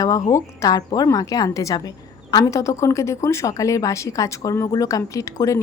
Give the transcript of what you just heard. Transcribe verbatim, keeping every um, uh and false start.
হোক, তারপর মাকে আনতে যাবে। আমি ততক্ষণকে দেখুন সকালের বাসি কাজকর্মগুলো কমপ্লিট করে।